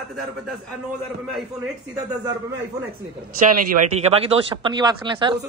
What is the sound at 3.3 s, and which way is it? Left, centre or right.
Speech, right.